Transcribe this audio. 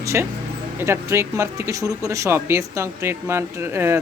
হচ্ছে। এটা ট্রেকমার্ক থেকে শুরু করে সব বেস্টং ট্রেডমার্ক।